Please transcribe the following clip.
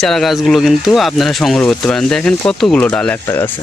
চারা গাছগুলো কিন্তু আপনারা সংগ্রহ করতে পারেন। দেখেন কতগুলো ডাল একটা গাছে।